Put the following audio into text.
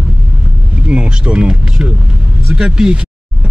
Ну что, ну? Че? За копейки.